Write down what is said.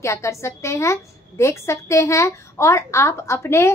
क्या कर सकते हैं, देख सकते हैं और आप अपने।